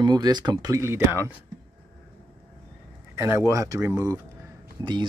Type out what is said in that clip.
Remove this completely down, and I will have to remove these.